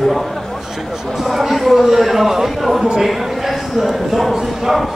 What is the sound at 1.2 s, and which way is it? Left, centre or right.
Speech, centre.